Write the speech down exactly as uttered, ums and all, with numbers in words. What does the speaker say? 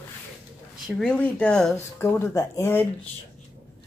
She really does go to the edge.